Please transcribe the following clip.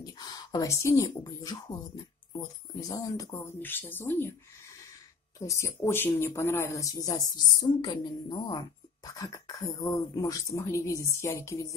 А в осенней обуви уже холодно. Вот, вязала на такое вот межсезонье. То есть очень мне понравилось вязать с рисунками, но пока, как вы, может, могли видеть, я.